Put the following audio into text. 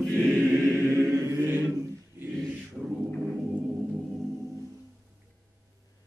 Tief ich ruh.